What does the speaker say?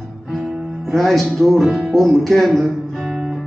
Reizen door het onbekende.